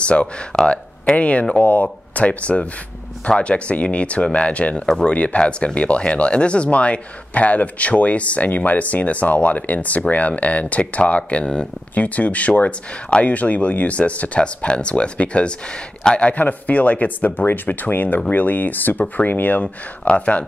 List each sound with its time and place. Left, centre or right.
0.0 s speech: left
4.8 s speech: centre
5.1 s speech: left